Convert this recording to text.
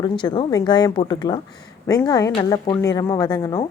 பொரிஞ்சதும் வெங்காயம் போட்டுக்கலாம். வெங்காயம் நல்லா பொன்னிறமாக வதங்கணும்.